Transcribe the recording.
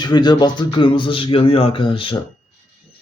Videoya bastık, kırmızı ışık yanıyor arkadaşlar.